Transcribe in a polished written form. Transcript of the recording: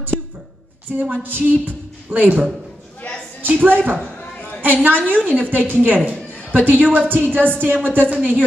Twofer. See, they want cheap labor. Yes. Cheap labor. And non-union if they can get it. But the UFT does stand with us, and they're here.